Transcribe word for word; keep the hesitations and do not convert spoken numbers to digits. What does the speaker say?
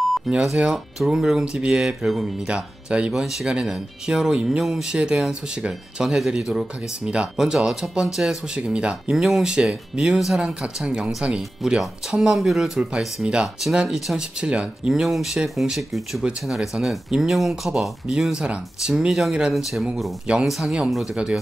안녕하세요. 돌곰별곰티비의 별곰입니다. 자, 이번 시간에는 히어로 임영웅씨에 대한 소식을 전해드리도록 하겠습니다. 먼저 첫 번째 소식입니다. 임영웅씨의 미운사랑 가창 영상이 무려 천만 뷰를 돌파했습니다. 지난 이천십칠 년 임영웅씨의 공식 유튜브 채널에서는 임영웅 커버 미운사랑 진미령이라는 제목으로 영상이 업로드가 되었습니다.